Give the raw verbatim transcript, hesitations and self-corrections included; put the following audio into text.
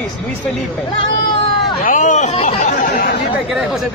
Luis Felipe. ¡Bravo! Luis Felipe, ¿qué le?